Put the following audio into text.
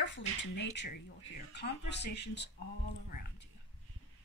Carefully to nature, you'll hear conversations all around you.